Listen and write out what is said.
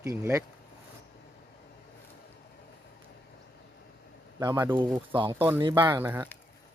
กิ่งเล็ก แล้วมาดูสองต้นนี้บ้างนะฮะ